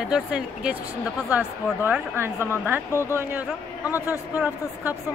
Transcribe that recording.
4 senelik bir geçmişim de Pazarspor'da var. Aynı zamanda handbolda oynuyorum. Amatör spor haftası kapsamında